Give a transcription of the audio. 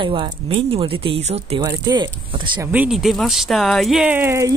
は麺にも出ていいぞって言われて、私は麺に出ました。イエーイ。